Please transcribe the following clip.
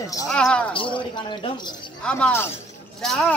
ஊரோடி காண வேண்டும். ஆமா.